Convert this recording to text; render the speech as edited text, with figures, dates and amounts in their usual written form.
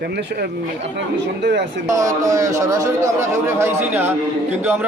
এমনি আপনার কোনো সন্দেহ আছে? তো সরাসরি তো আমরা কেউরে পাইছি না, কিন্তু আমরা।